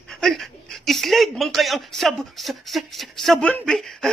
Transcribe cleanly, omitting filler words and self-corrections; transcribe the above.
Ay, slide man kay ang sabon be.